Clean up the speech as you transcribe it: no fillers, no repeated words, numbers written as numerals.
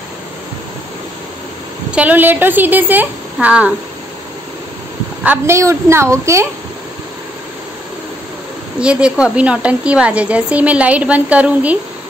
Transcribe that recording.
चलो लेटो सीधे से। हाँ अब नहीं उठना, ओके। ये देखो अभी नौटंकी बाज है, जैसे ही मैं लाइट बंद करूंगी।